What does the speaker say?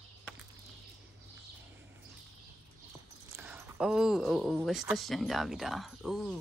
Oh, oh, oh, was ist das denn da wieder? Oh.